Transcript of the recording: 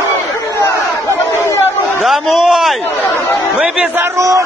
Домой! Мы без оружия!